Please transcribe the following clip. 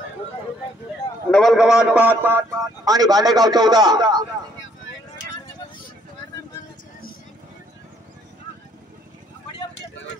नवलगव्हाण 5 आणि भांडेगाव 14.